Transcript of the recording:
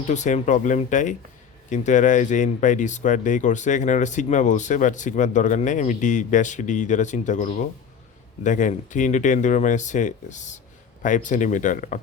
To same প্রবলেমটাই, কিন্তু এরা এই যে এন পাই ডি স্কোয়ার দিয়েই করছে। এখানে ওরা সিগমা বলছে, বাট সিগমার দরকার নেই, আমি ডি ব্যাস ডি দ্বারা চিন্তা করব। দেখেন, 3 into 10 to -5 centimeter।